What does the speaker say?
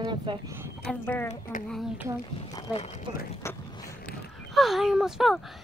Forever, and then you turn like, oh, I almost fell.